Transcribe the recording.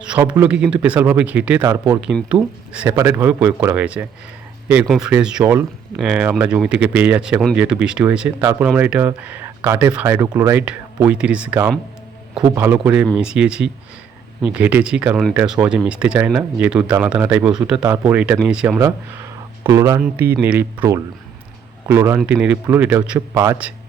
সবগুলোকে কিন্তু স্পেশালভাবে ঘেটে তারপর কিন্তু সেপারেটভাবে প্রয়োগ করা হয়েছে। এরকম ফ্রেশ জল আমরা জমি থেকে পেয়ে যাচ্ছি এখন, যেহেতু বৃষ্টি হয়েছে। তারপর আমরা এটা কাটেফ হাইড্রোক্লোরাইড 35 গ্রাম খুব ভালো করে মিশিয়েছি, ঘেটেছি, কারণ এটা সহজে মিশতে চায় না যেহেতু দানা দানা টাইপের ওষুধটা। তারপর এটা নিয়েছি আমরা ক্লোরান্টিনেলিপ্রোল, এটা হচ্ছে 5